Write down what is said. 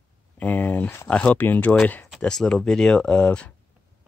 And I hope you enjoyed this little video of